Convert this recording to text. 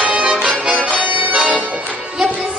Я.